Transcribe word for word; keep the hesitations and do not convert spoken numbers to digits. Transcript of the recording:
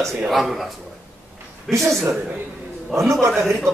राम्रो लाग्छ मलाई। विशेष गरेर भन्नुपर्दाखेरि।